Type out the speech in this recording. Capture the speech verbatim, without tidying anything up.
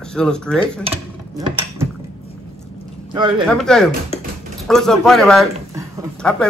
Sheila's Creation. Yeah. Let me tell you, it was so funny, right? I play.